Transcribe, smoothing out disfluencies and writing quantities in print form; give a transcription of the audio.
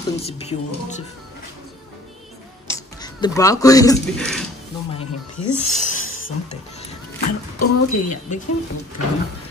It's beautiful. The balcony is beautiful. Don't mind him. He's something. Oh, okay, yeah, we can open.